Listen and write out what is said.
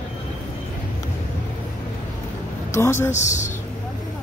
Entonces.